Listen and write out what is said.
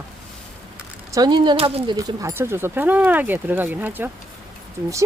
전 있는 화분들이 좀 받쳐줘서 편안하게 들어가긴 하죠. 좀.